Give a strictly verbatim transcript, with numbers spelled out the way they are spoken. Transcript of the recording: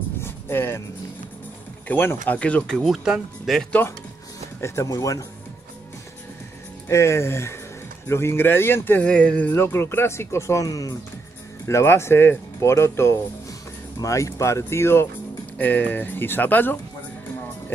Eh, que bueno, aquellos que gustan de esto, está muy bueno. Eh, los ingredientes del locro clásico son la base, poroto, maíz partido eh, y zapallo.